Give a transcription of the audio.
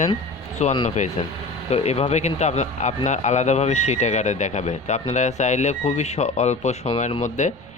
54 পেয়েছেন। তো এভাবে কিন্তু আপনার আলাদাভাবে শিট আকারে দেখাবে। তো আপনারা চাইলে খুবই অল্প সময়ের মধ্যে।